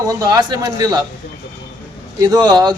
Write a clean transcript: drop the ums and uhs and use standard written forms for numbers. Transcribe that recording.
ಒಂದು ಆಶ್ರಯ ಮಂದಿರ ಇಲ್ಲ ಇದು.